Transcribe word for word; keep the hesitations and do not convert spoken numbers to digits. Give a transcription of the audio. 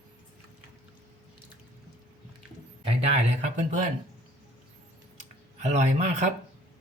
ใช้ได้เลยครับเพื่อนๆ อร่อยมากครับ